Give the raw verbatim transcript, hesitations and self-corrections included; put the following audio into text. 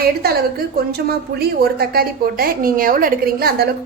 எடுத்த அளவுக்கு கொஞ்சமாக புளி, ஒரு தக்காளி போட்டேன். நீங்கள் எவ்வளோ எடுக்கிறீங்களோ அந்த அளவுக்கு.